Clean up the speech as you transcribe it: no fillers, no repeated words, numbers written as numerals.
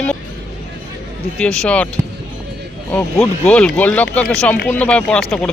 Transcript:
দ্বিতীয় শট, ও গুড গোল, গোলরক্ষককে সম্পূর্ণভাবে পরাস্ত করে।